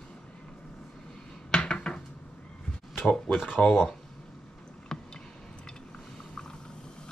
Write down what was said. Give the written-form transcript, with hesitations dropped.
Top with cola.